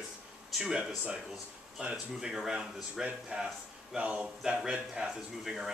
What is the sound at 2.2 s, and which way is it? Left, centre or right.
Speech, centre.